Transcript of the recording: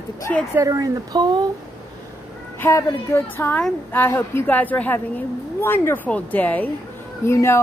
The kids that are in the pool, having a good time. I hope you guys are having a wonderful day. You know,